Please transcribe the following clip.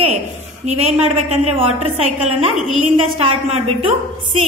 ನೀವೇನ್ ಮಾಡ್ಬೇಕಂದ್ರೆ water cycle ಅನ್ನ ಇಲ್ಲಿಂದ ಸ್ಟಾರ್ಟ್ ಮಾಡಿಬಿಟ್ಟು ಸಿ.